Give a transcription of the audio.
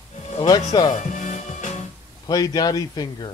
Alexa, play Daddy Finger.